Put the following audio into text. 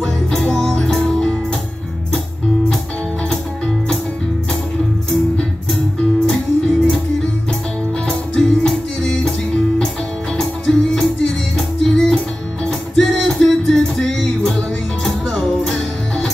Way you wanna do. D D D D D D D D D D D D D D D D D. Well, I need your loving.